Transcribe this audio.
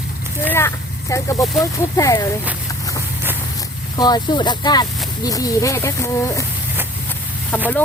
นี่ละฉันกับบโป้ยกุ๊บใส่แล้วนี่ ขอสูดอากาศดีๆได้จักมือ คำบลง